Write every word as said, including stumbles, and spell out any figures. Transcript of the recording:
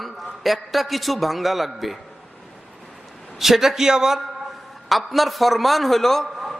একটা কিছু ভাঙ্গা লাগবে। সেটা কি আবার? আপনার ফরমান হলো।